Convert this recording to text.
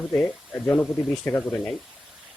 হতে জনপ্রতি 20 টাকা করে নেয়।